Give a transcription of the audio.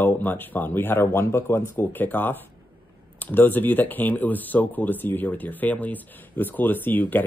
Much fun. We had our One Book, One School kickoff. Those of you that came, it was so cool to see you here with your families. It was cool to see you getting